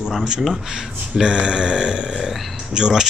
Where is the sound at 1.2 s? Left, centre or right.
Right.